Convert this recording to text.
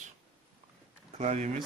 Klavyemiz.